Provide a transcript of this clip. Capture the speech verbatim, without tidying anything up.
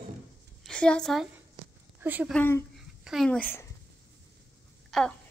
She's outside. Who's she playing, playing with? Oh.